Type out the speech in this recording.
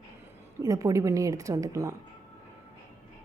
இதை பொடி பண்ணி எடுத்துகிட்டு வந்துக்கலாம்.